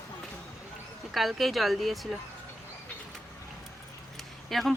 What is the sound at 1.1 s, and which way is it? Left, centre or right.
Speech, centre.